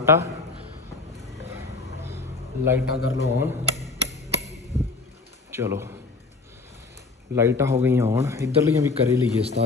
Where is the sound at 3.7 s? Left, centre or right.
Left.